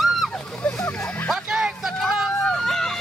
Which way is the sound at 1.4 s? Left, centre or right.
Centre.